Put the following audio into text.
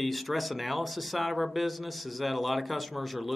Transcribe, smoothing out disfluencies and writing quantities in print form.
The stress analysis side of our business is that a lot of customers are looking